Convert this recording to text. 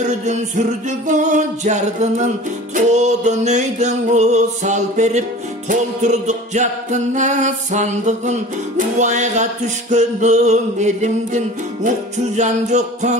Сүрдүгөн жардынын тоодон өйдөң салып берип, толтурдук жаттына сандыгын. Убайга түшкөн элимдин укчу жан жокко.